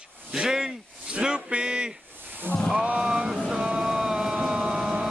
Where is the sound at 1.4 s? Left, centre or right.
Centre.